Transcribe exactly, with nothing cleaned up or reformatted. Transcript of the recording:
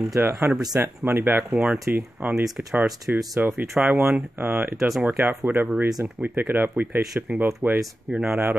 And uh, one hundred percent money back warranty on these guitars too. So if you try one, uh, it doesn't work out for whatever reason, we pick it up, we pay shipping both ways. You're not out.